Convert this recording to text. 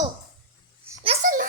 Nasaan na?